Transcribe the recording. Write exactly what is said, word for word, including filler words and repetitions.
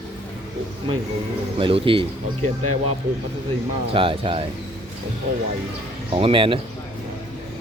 ไม่รู้เลย ไม่รู้ที่ เขาเขียนแต่ว่าภูมิพัทธสีมา ใช่ใช่ หลวงพ่อไว ของไอ้แมนนะ